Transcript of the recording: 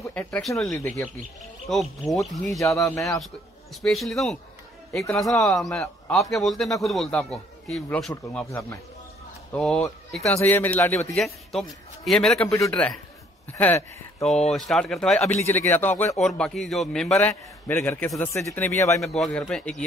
Attraction वाली देखिए आपकी, तो बहुत ही ज़्यादा मैं आपको स्पेशली हूँ एक तरह से ना, मैं आप क्या बोलते हैं, मैं खुद बोलता आपको कि ब्लॉग शूट करूँगा आपके साथ में। तो एक तरह से ये मेरी लाडली भतीजी है, तो ये मेरा कंप्यूटर है। तो स्टार्ट करते हैं भाई, अभी नीचे लेके जाता हूँ आपको। और बाकी जो मेंबर हैं मेरे घर के सदस्य जितने भी हैं भाई, मैं बुआ के घर पे एक ये।